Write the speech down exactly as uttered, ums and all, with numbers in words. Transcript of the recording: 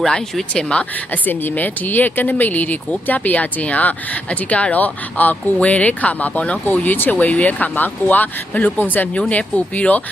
တိုင်ရွေးချယ်မှာအဆင်ပြေမယ်ဒီရဲ့ကနိမိတ်လေးတွေကိုပြပေးရခြင်းကအဓိကတော့အာကိုဝယ်တဲ့ခါမှာပေါ့နော်ကိုရွေးချယ်ဝယ်ယူတဲ့ခါမှာကိုကဘယ်လိုပုံစံမျိုးနဲ့ပိုပြီးတော့။